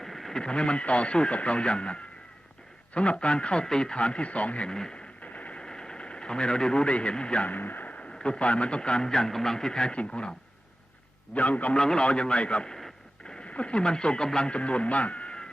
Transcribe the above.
ที่ทำให้มันต่อสู้กับเราอย่างหนัก สำหรับการเข้าตีฐานที่สองแห่งนี้ ทำให้เราได้รู้ได้เห็นอีกอย่างหนึ่งคือฝ่ายมันต้องการยั่งกำลังที่แท้จริงของเรา ยังกำลังเรายังไงครับ ก็ที่มันส่งกำลังจำนวนมาก